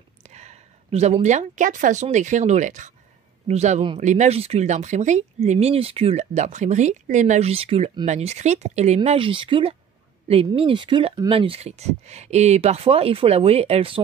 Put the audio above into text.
Nous avons bien quatre façons d'écrire nos lettres. Nous avons les majuscules d'imprimerie, les minuscules d'imprimerie, les majuscules manuscrites et les minuscules manuscrites. Et parfois, il faut l'avouer, elles sont